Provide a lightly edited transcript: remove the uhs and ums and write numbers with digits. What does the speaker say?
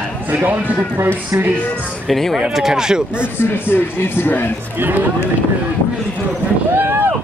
So go onto the Pro Scooters. And here we have Dakota Schultz. Pro Scooter Series Instagram. Really, really, really, really do appreciate it.